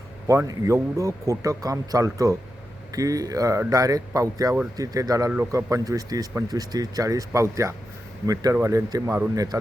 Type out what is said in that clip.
पण एवढं खोटं काम चालतं की डायरेक्ट पावत्यावरती ते दलाल लोक 25-30, 25-30, 40 पावत्या मीटरवाल्यांचे मारून नेतात.